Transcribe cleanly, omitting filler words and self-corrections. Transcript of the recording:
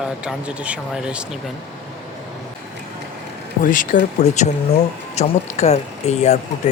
ট্রানজিটের সময় রেস্ট নেবেন। পরিষ্কার পরিচ্ছন্ন চমৎকার এই এয়ারপোর্টে।